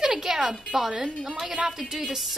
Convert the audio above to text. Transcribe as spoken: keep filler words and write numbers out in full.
Gonna get a button? Am I gonna have to do the